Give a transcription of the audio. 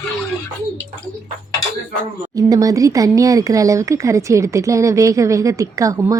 இந்த மாதிரி தண்ணியாக இருக்கிற அளவுக்கு கரைச்சி எடுத்துக்கலாம். ஏன்னா வேக வேக திக்காகுமா.